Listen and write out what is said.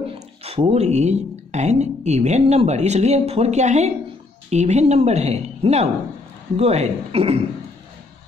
4 is an even number, इसलिए 4 क्या है? इवन नंबर है। Now go ahead.